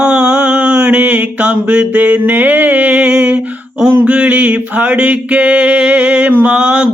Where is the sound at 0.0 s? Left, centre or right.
Centre.